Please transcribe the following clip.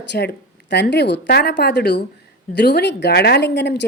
వచ్చాడు. తండ్రి ఉత్తానపాదుడు ధ్రువుని గాఢాలింగనం.